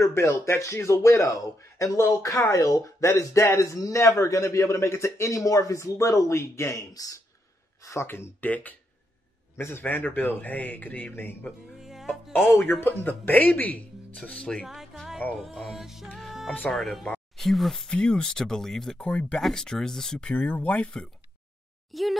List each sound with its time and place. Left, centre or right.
0.0 s speech: left
6.9 s speech: left
7.8 s speech: left
11.8 s music: centre
12.8 s speech: left; by 14.7 s centre
14.7 s a sound: centre
15.4 s music: centre
17.9 s speech: centre
21.9 s music: centre